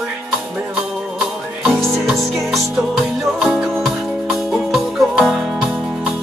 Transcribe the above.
Me voy. Dices que estoy loco, un poco.